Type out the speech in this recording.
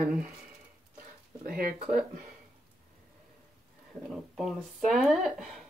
And the hair clip. And up on the side.